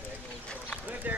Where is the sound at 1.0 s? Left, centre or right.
Right.